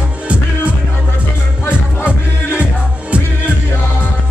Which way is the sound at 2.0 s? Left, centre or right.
Right.